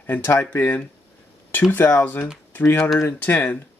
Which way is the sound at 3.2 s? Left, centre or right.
Left.